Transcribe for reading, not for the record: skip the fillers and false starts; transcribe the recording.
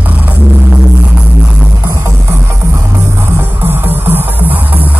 (no speech)